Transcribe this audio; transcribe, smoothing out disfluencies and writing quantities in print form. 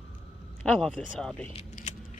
I love this hobby.